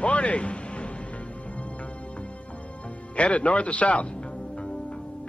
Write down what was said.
Morning. Headed north or south?